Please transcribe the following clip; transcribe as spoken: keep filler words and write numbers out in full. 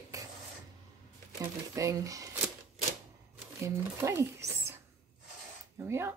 Everything in place. Here we are.